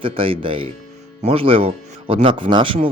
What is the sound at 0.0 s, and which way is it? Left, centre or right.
Speech, centre.